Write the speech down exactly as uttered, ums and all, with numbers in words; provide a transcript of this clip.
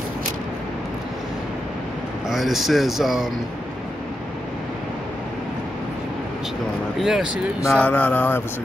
All right, it says, um, what you doing, man? You got a cigarette? Nah, nah, nah, I don't have a cigarette.